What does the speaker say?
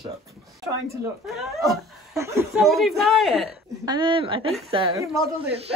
Trying to look. Somebody buy it. I think so. You modelled it.